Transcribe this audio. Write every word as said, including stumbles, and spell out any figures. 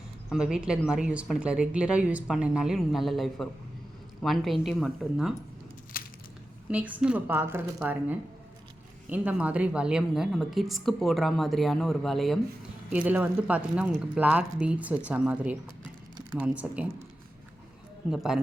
நம்ம வீட்டில் இந்த மாதிரி யூஸ் பண்ணிக்கலாம். ரெகுலராக யூஸ் பண்ணினாலே உங்களுக்கு நல்ல லைஃப் வரும். ஒன் டுவெண்ட்டி மட்டும்தான். நெக்ஸ்ட் நம்ம பார்க்குறது பாருங்கள், இந்த மாதிரி வளையம்ங்க. நம்ம கிட்ஸ்க்கு போடுற மாதிரியான ஒரு வளையம். இதில் வந்து பார்த்திங்கன்னா உங்களுக்கு பிளாக் பீட்ஸ் வச்ச மாதிரி இருக்கும். ஒன் செகண்ட், இங்கே பாருங்கள்.